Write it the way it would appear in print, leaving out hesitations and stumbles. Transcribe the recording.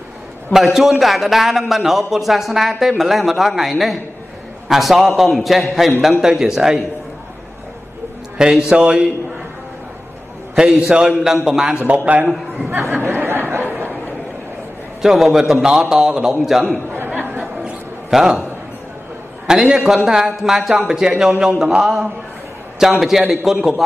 បើជួនក៏អាកដានឹងមិនរកពុទ្ធសាសនាទេ ម្លេះមកដល់ថ្ងៃនេះអសក៏មិនចេះ ហើយមិនដឹងទៅជាស្អី។ ហេងសយហេងសយមិនដឹងប្រមាណសបុកដែរនោះ ចុះបើវាតំណតកដុំអញ្ចឹងតើ។ អានេះគ្រាន់ថាអាត្មាចង់បញ្ជាក់ញោមញោមទាំងអស់ ចង់បញ្ជាក់ដូចគុណគ្រប់។